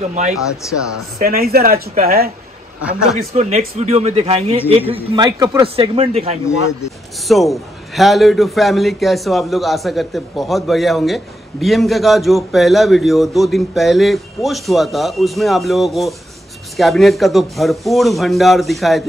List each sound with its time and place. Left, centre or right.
1.1 s a man's voice: right
2.8 s a man's voice: centre
3.2 s a man's voice: right
7.2 s a man's voice: centre